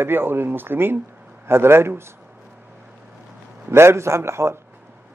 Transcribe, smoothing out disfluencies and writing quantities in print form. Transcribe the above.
يبيعه للمسلمين، هذا لا يجوز، لا يجوز في حال الأحوال.